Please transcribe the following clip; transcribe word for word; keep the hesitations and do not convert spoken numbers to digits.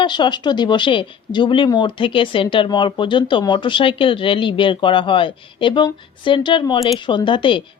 ষষ্ঠ দিবসে জুবলি মোড় থেকে সেন্টার মল পর্যন্ত মোটরসাইকেল র্যালি বের করা হয় এবং সেন্টার মলে সন্ধ্যাতে।